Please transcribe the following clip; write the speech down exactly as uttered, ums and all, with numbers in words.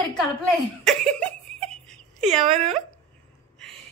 కలపలే. ఎవరు?